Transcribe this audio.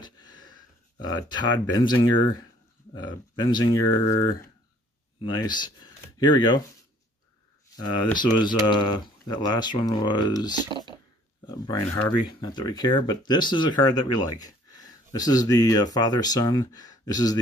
Todd Benzinger. Benzinger, nice. Here we go. This was, that last one was Brian Harvey. Not that we care, but this is a card that we like. This is the father-son. This is